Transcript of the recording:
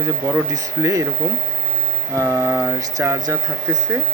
যে বড় ডিসপ্লে এরকম, আর চার্জার থাকতেছে।